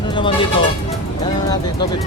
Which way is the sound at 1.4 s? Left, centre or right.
Centre.